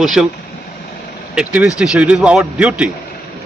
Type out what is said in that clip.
Social activist হিসেবে it is our duty.